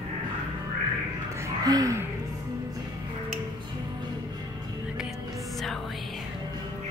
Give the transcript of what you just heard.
Look at Zoe.